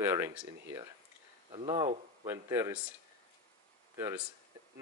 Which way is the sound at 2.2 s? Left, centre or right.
Centre.